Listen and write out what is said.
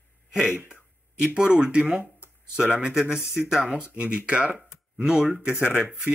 height. Y por último, solamente necesitamos indicar null, que se refiere.